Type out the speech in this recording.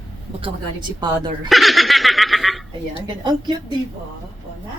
Baka magalit si father. Ayan, ganyan. Ang cute, di ba? O, na.